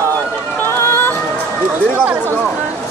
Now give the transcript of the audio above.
내려가서 보자.